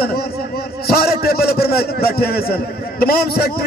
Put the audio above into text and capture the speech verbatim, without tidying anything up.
सारे टेबल पर मैं बैठे हुए सन, तमाम सेक्रेटरी।